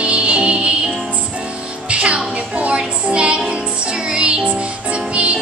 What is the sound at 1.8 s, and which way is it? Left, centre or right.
Music, right.